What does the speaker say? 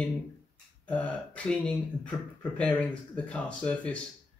In cleaning and preparing the car surface.